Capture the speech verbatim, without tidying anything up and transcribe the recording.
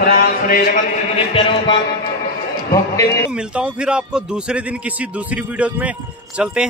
तो मिलता हूँ फिर आपको दूसरे दिन किसी दूसरी वीडियोस में। चलते हैं।